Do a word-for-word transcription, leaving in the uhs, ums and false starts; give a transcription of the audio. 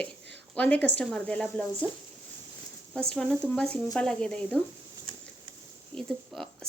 ಒಂದೇ ಕಸ್ಟಮರ್ದೆಲ್ಲ blouse. First one ತುಂಬ simple ಆಗಿದೆ ಇದು. ಇದು.